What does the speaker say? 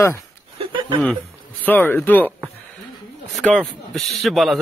Sir, etu scarf bishi bhal ase.